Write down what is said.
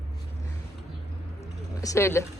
Şeýle.